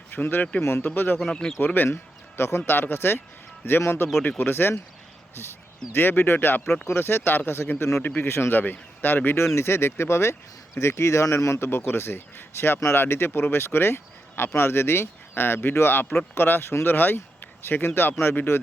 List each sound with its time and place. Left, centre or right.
0.1 s a man's voice: left
1.3 s speech: centre
1.5 s a man's voice: left
1.9 s speech: left
3.8 s a man's voice: left
5.9 s a man's voice: left
8.0 s a man's voice: left
9.6 s speech: left
10.8 s a man's voice: left